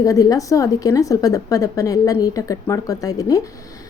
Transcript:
ಸಿಗೋದಿಲ್ಲ. ಸೊ ಅದಕ್ಕೇ ಸ್ವಲ್ಪ ದಪ್ಪ ದಪ್ಪನೇ ಎಲ್ಲ ನೀಟಾಗಿ ಕಟ್ ಮಾಡ್ಕೊತಾ ಇದ್ದೀನಿ.